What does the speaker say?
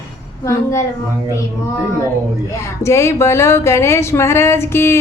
మంగళమూర్తి మోర్యా. జై బలో గణేష్ మహారాజ్ కి.